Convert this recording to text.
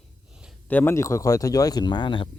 แต่มันสิค่อยๆ ทยอยขึ้นมานะครับ